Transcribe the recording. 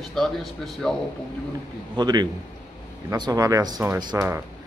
Estado, em especial ao povo de Gurupi. Rodrigo, e na sua avaliação, essa